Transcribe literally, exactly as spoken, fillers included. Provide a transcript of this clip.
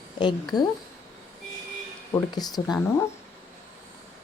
Egg ఉడికిస్తున్నాను.